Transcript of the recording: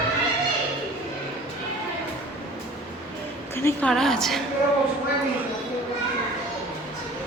এখানে কারা আছে?